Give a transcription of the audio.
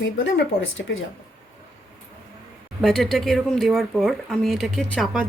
Minute বাদে আমরা পরের স্টেপে যাব। ব্যাটারটাকে এরকম দেওয়ার পর আমি এটাকে চাপা।